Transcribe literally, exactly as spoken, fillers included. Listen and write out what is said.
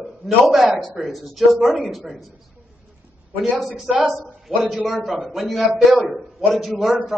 No bad experiences, just learning experiences. When you have success, what did you learn from it? When you have failure, what did you learn from